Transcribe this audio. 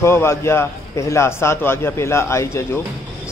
6 વાગ્યા પહેલાં, 7 વાગ્યા પહેલાં આવી જજો.